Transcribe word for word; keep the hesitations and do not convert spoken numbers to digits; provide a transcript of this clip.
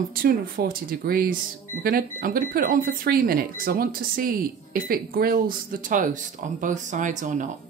two hundred forty degrees. We're gonna, I'm gonna put it on for three minutes 'cause I want to see if it grills the toast on both sides or not.